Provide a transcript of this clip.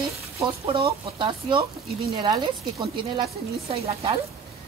Fósforo, potasio y minerales que contiene la ceniza y la cal.